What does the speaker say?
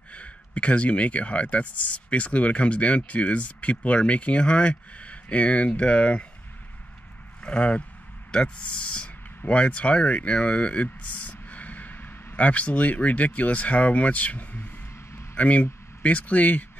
because you make it high. That's basically what it comes down to, is people are making it high, and that's why it's high right now. It's absolutely ridiculous how much, I mean, basically